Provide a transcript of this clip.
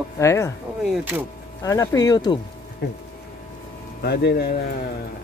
أيوه. هو يوتيوب. أنا في يوتيوب. بعدين أنا.